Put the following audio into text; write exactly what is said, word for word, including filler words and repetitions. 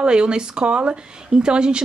Eu na escola. Então a gente